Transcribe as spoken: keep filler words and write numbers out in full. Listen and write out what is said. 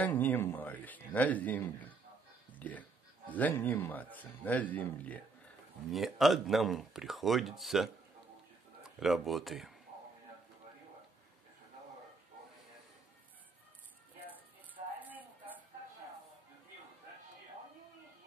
Занимаюсь на земле. Заниматься на земле. Мне одному приходится работы.